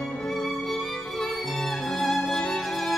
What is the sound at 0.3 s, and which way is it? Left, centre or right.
Music, centre.